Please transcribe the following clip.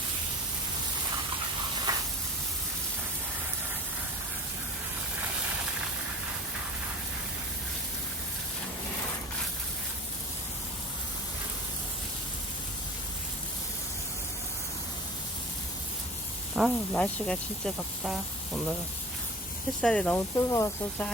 아, 날씨가 진짜 덥다. 오늘은 햇살이 너무 뜨거워서.